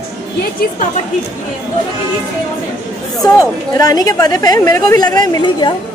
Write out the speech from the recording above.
ये चीज पापा ठीक की है, दोनों के लिए सेम है। रानी के बर्थडे पे मेरे को भी लग रहा है मिल ही गया।